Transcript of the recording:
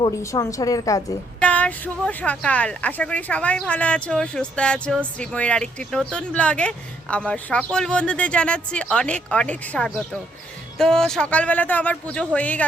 করি সংসারের কাজে। শুভ সকাল, আশা করি সবাই ভালো আছো, সুস্থ আছো। শ্রীময়ীর আরেকটি নতুন ব্লগে আমার সকল বন্ধুদের জানাচ্ছি অনেক অনেক স্বাগত। তো সকালবেলা তো আমার পুজো হয়েই গেল।